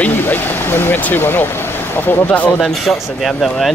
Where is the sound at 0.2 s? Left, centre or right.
Left.